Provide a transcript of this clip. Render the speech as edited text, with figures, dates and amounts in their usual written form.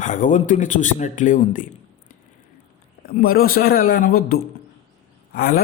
భగవంతుణ్ణి చూసినట్లే ఉంది. మరోసారి అలా అనవద్దు. అలా.